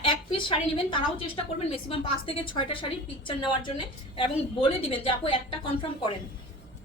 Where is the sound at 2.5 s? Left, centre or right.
Left.